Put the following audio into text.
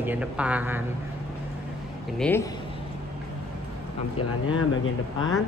Bagian depan. Ini tampilannya bagian depan.